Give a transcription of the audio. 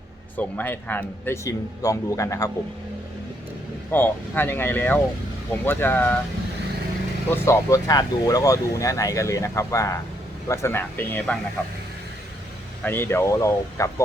ส่งมาให้ทานได้ชิมลองดูกันนะครับผม ก็ถ้ายังไงแล้วผมก็จะ ทดสอบรสชาติดูแล้วก็ดูเนื้อในกันเลยนะครับ ว่าลักษณะเป็นไงบ้างนะครับ อันนี้เดี๋ยวเรากลับกล้อง